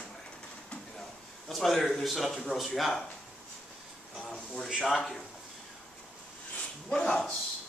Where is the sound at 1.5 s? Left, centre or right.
Centre.